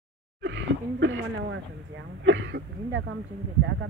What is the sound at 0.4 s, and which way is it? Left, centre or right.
Speech, right.